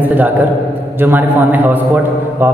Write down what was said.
पे जाकर जो हमारे फ़ोन में हॉटस्पॉट।